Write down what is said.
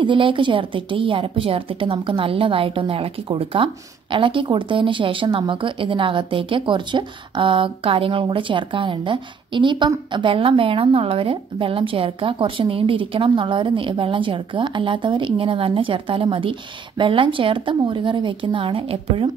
ഇതിലേക്ക് ചേർത്തിട്ട് ഈ അരപ്പ് ചേർത്തിട്ട് നമുക്ക് നല്ലതായിട്ടൊന്ന് ഇളക്കി കൊടുക്കാം. ഇളക്കി കൊടുത്തതിന് ശേഷം നമുക്ക് ഇതിനകത്തേക്ക് കുറച്ച് കാര്യങ്ങളും കൂടെ ചേർക്കാനുണ്ട്. ഇനിയിപ്പം വെള്ളം വേണം എന്നുള്ളവർ വെള്ളം ചേർക്കുക, കുറച്ച് നീണ്ടിരിക്കണം എന്നുള്ളവർ വെള്ളം ചേർക്കുക, അല്ലാത്തവർ ഇങ്ങനെ തന്നെ ചേർത്താലും മതി. വെള്ളം ചേർത്ത് മോരുകറി വെക്കുന്നതാണ് എപ്പോഴും.